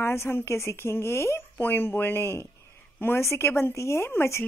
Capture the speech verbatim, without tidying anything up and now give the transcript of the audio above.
आज हम क्या सीखेंगे? पोएम बोलने। म से क्या बनती है? मछली।